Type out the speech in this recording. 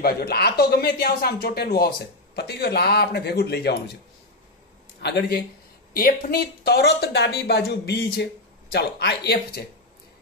બાજુ. એટલે આ તો ગમે ત્યાં આવશે, આમ ચોટેલું આવશે. પતી ગયું. એટલે આ આપણે ભેગું જ લઈ જવાનું છે. આગળ જઈએ. એફ ની તરત ડાબી બાજુ બી છે. ચાલો, આ એફ છે.